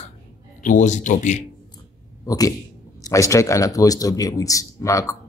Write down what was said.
towards the top here. Okay, I strike an arc towards the top here with mark.